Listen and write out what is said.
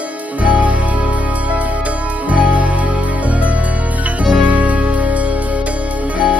(no speech)